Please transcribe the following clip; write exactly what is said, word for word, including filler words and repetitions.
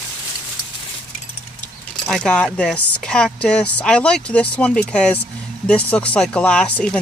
I got this cactus. I liked this one because this looks like glass, even